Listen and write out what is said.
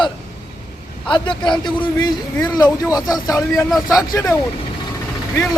आद्य क्रांतिगुरु वीर लहुजी वसाहत साळवी यांना साक्ष देऊन वीर.